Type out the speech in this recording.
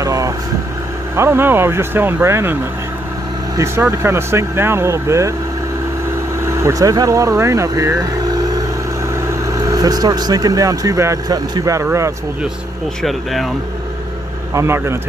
Off. I don't know, I was just telling Brandon that he started to kind of sink down a little bit, which they've had a lot of rain up here. If it starts sinking down too bad, cutting too bad of ruts, we'll shut it down. I'm not going to